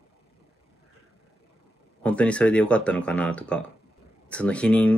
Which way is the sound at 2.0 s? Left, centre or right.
Centre.